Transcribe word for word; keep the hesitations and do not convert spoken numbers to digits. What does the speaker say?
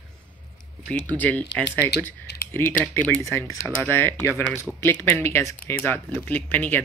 P to jail ऐसा है कुछ, रिट्रैक्टेबल डिज़ाइन के साथ आता है, या फिर हम इसको क्लिक पेन भी कह सकते हैं, ज़्यादा लोग क्लिक पेन ही कहते हैं।